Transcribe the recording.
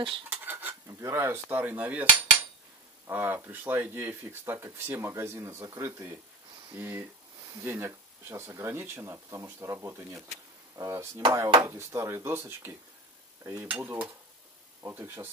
Убираю старый навес. Пришла идея фикс, так как все магазины закрытые и денег сейчас ограничено, потому что работы нет. Снимаю вот эти старые досочки и буду вот их сейчас.